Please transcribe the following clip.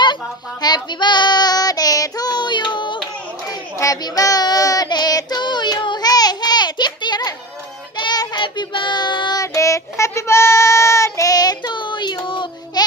Happy birthday to you. Happy birthday to you. Hey, hey, ทิปเตียเลย Happy birthday, happy birthday to you.